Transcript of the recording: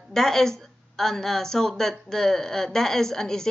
That is an example.